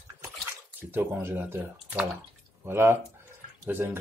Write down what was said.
C'était au congélateur. Voilà. Voilà les ingrédients.